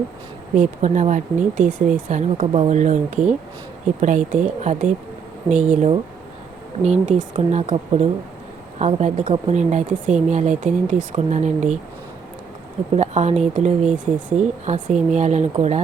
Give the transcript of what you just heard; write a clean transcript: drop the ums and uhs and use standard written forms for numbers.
వేపుకున్న వాటిని తీసివేసాను ఒక బౌల్లోకి. ఇప్పుడైతే అదే నెయ్యిలో నేను తీసుకున్న కప్పుడు ఆ పెద్ద కప్పు నిండా అయితే సేమియాలు అయితే నేను తీసుకున్నానండి. ఇప్పుడు ఆ నేతిలో వేసేసి ఆ సేమియాలను కూడా.